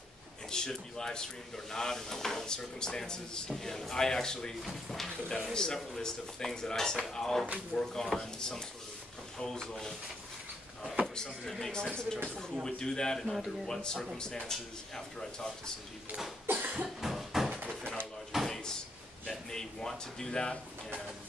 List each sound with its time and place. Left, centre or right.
0.5 s speech: centre
4.6 s speech: centre
11.1 s speech: centre
14.1 s speech: centre
16.4 s cough: right
17.0 s a sound: centre
18.3 s drawer open or close: centre
19.2 s speech: centre